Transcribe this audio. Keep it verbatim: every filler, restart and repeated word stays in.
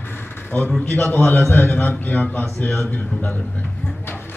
और रुड़की का तो हाल ऐसा है जनाब कि यहाँ कांच से ज़्यादा दिल टूटा करते हैं।